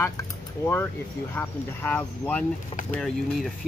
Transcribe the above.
Or if you happen to have one where you need a few.